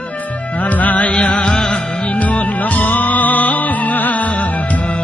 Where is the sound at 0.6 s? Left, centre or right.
Left.